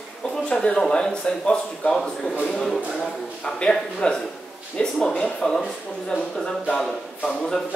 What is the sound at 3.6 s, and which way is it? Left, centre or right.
Speech, centre.